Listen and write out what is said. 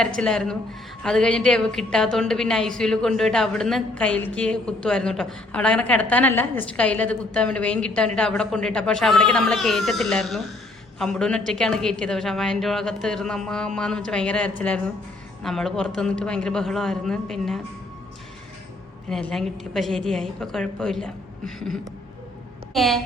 കരച്ചിലായിരുന്നു. അത് കഴിഞ്ഞിട്ട് കിട്ടാത്തതുകൊണ്ട് പിന്നെ ICUവിൽ കൊണ്ടുപോയിട്ട് അവിടുന്ന് കയ്യിലേക്ക് കുത്തുമായിരുന്നു കേട്ടോ. അവിടെ അങ്ങനെ കിടത്താനല്ല, ജസ്റ്റ് കയ്യിലത് കുത്താൻ വേണ്ടി, വെയിൻ കിട്ടാൻ വേണ്ടിയിട്ട് അവിടെ കൊണ്ടുപോയിട്ട്. പക്ഷെ അവിടേക്ക് നമ്മളെ കയറ്റത്തില്ലായിരുന്നു. അമ്പടൂന് ഒറ്റയ്ക്കാണ് കയറ്റിയത്. പക്ഷെ അവൻ അതിന്റെ അകത്ത് ഇരുന്ന് അമ്മ അമ്മ എന്ന് വെച്ചാൽ ഭയങ്കര കരച്ചിലായിരുന്നു. നമ്മൾ പുറത്ത് നിന്നിട്ട് ഭയങ്കര ബഹളമായിരുന്നു. പിന്നെ പിന്നെ എല്ലാം കിട്ടിയപ്പോൾ ശരിയായി, ഇപ്പോൾ കുഴപ്പമില്ല.